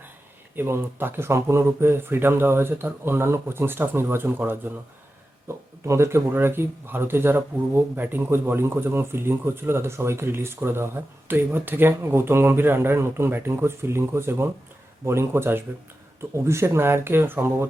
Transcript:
এবং তাকে সম্পূর্ণরূপে ফ্রিডম দেওয়া হয়েছে তার অন্যান্য কোচিং স্টাফ নির্বাচন করার জন্য। তো তোমাদেরকে বলে রাখি, ভারতে যারা পূর্ব batting coach, bowling coach এবং ফিল্ডিং কোচ ছিল, তাদের সবাইকে রিলিজ করে দেওয়া হয়। তো এবার থেকে গৌতম গম্ভীরের আন্ডারে নতুন batting coach, fielding coach এবং বোলিং কোচ আসবে। তো অভিষেক নায়ারকে সম্ভবত।